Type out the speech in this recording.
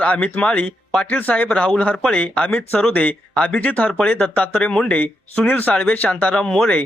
Amit Mali, Patil Saheb, Rahul Harpale, Amit Sarode, Abhijit Harpale, Dattatray Munde, Sunil Salve, Shantaram More.